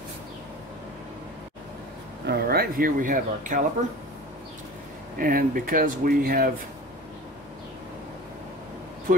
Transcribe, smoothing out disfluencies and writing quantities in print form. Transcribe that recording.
All right, here we have our caliper, and because we have